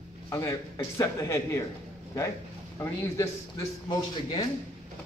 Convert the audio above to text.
I'm going to accept the head here, okay? I'm going to use this motion again.